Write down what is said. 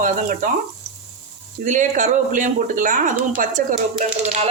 வதங்கட்டும். இதுலேயே கருவேப்பிலையும் போட்டுக்கலாம். அதுவும் பச்சை கருவேப்பிலைன்றதுனால.